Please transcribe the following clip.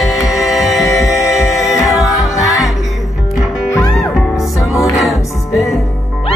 I'm lying here in someone else's bed.